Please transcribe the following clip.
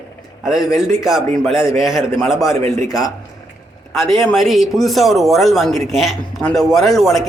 அதாவது வெள்ளரிக்காய் அப்படின்பாலே அது வேகிறது, மலபார் வெள்ளரிக்காய். அதே மாதிரி புதுசாக ஒரு உரல் வாங்கியிருக்கேன். அந்த உரல் உடைக்க.